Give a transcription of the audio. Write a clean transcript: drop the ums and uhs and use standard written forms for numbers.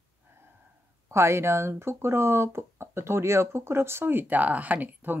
과인은 도리어 부끄럽소이다 하니.